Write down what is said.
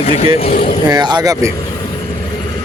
দিকে আগাবে।